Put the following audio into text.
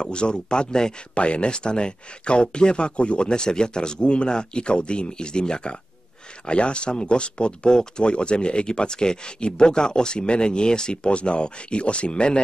U zoru padne, pa je nestane, kao pljeva koju odnese vjetar s gumna i kao dim iz dimnjaka. A ja sam Gospod Bog tvoj od zemlje Egipatske i Boga osim mene nijesi poznao i osim mene.